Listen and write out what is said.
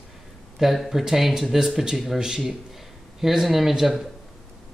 that pertain to this particular sheet. Here's an image of